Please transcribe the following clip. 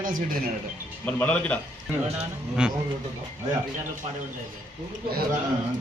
Sweet తిన్నాడట. మరి మండలకిడా.